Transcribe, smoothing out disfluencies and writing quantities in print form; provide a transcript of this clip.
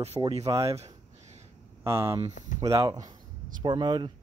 45 without sport mode.